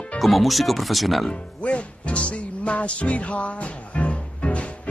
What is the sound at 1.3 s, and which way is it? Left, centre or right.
Music, left.